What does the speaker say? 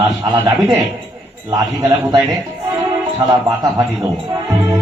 শালা যাবি রে, লাঠি গেলে কোথায় রে, শালার মাথা ফাটিয়ে দেবো।